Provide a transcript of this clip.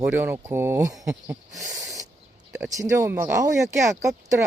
버려놓고 친정엄마가 아우 야 꽤 아깝더라.